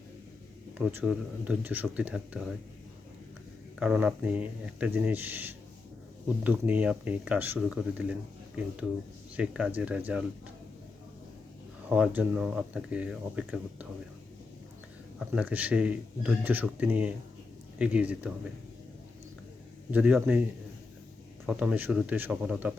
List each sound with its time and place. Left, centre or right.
0.8 s speech: centre
3.8 s speech: centre
11.9 s speech: centre
15.2 s speech: centre
19.9 s speech: centre
21.4 s speech: centre